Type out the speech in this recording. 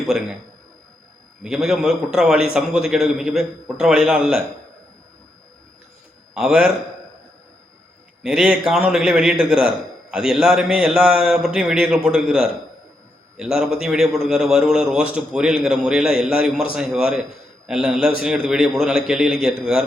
பாருங்க. மிக மிக குற்றவாளி, சமூகத்துக்கு மிக மிக குற்றவாளிலாம் அல்ல. அவர் நிறைய காணொலிகளை வெளியிட்டிருக்கிறார். அது எல்லாருமே எல்லா பற்றியும் வீடியோக்கள் போட்டிருக்கிறார். எல்லாரை பற்றியும் வீடியோ போட்டிருக்காரு. வறுவல், ரோஸ்ட்டு, பொரியலுங்கிற முறையில் எல்லாரும் விமர்சனம் செய்வார். நல்ல நல்ல விஷயங்கள் எடுத்து வீடியோ போடுவார். நல்ல கேள்விகளும் கேட்டிருக்கார்.